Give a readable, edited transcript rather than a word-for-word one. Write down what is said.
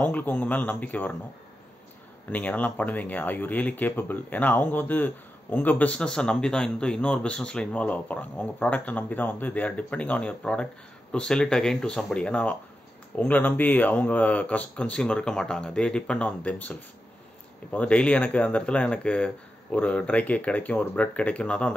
அவங்களுக்கு உங்கள் மேலே நம்பிக்கை வரணும். நீங்கள் என்னெல்லாம் பண்ணுவீங்க, are you really capable? ஏன்னா அவங்க வந்து உங்கள் பிஸ்னஸை நம்பி தான் வந்து இன்னொரு பிஸ்னஸில் இன்வால்வ் ஆக போகிறாங்க. உங்கள் ப்ராடக்ட்டை நம்பி தான் வந்து they are depending on your product to sell it again to somebody. ஏன்னா உங்களை நம்பி அவங்க கன்சியூமர் இருக்க மாட்டாங்க, they depend on themself. இப்போ வந்து டெய்லி எனக்கு அந்த இடத்துல எனக்கு ஒரு ட்ரை கேக் கிடைக்கும், ஒரு பிரெட் கிடைக்கும்னா தான் அந்த